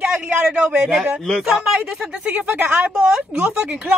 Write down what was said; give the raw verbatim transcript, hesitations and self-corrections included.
Ugly out of nowhere, nigga. That, Look, somebody did something to your fucking eyeballs. You a fucking clone.